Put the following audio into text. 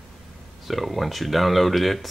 So once you downloaded it,